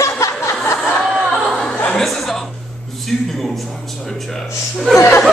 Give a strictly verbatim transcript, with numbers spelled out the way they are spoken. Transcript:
And this is all. This evening on Fireside Chat.